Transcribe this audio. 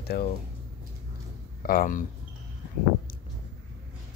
Though.